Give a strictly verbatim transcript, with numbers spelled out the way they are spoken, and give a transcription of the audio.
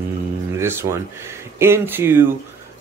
This one into